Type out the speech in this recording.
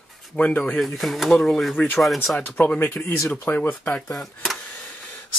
Window here. You can literally reach right inside to probably make it easy to play with back then.